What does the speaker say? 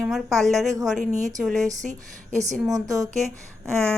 আমার পার্লারে ঘরে নিয়ে চলে এসেছি। এসির মধ্যে ওকে।